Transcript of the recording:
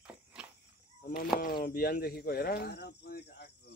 आमामा बिहानदेखिको हेर।